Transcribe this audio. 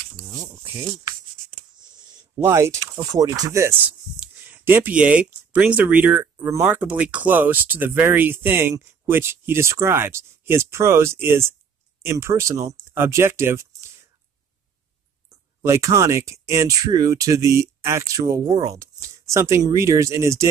No, okay. Light afforded to this. Dampier brings the reader remarkably close to the very thing which he describes. His prose is impersonal, objective, laconic, and true to the actual world, something readers in his